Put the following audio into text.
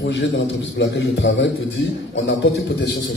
Projet dans l'entreprise pour laquelle je travaille pour dire on apporte une protection sociale.